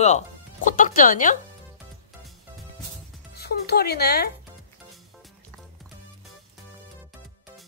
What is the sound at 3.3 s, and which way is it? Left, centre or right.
Music, left.